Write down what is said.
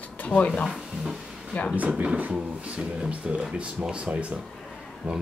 Tall enough. Yeah. But this is a beautiful Syrian hamster, a bit small size.